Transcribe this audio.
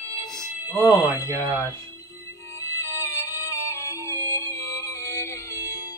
Oh my gosh.